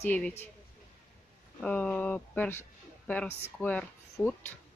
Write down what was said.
Per square foot.